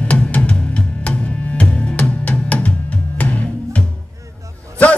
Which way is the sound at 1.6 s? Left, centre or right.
Left.